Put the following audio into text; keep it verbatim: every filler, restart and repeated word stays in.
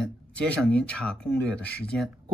节省您查攻略的时间。